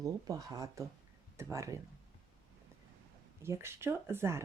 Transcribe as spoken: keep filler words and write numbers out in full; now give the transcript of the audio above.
Багато тварин. Якщо зараз